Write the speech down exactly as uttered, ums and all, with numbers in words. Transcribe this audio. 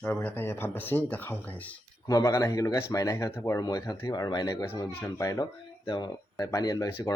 আৰু বঢ়িয়াকৈ ভাত বাচি এতিয়া খাওঁ গাইছ। ঘুমাবৰ কাৰণে আহি গ'লোঁ গাইছ। মাইনা সেইখনত থাকিব আৰু মই এইখনত থাকিম। আৰু মাইনাই কৈ আছে মই বিচনাত পাৰি লওঁ, তেওঁ তাই পানী আনিব গৈছে। গৰম।